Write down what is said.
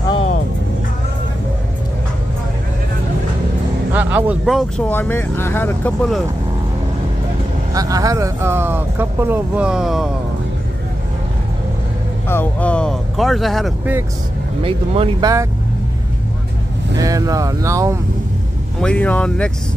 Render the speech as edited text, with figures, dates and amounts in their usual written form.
I was broke, so I had a couple of cars I had to fix. Made the money back, and now I'm waiting on next.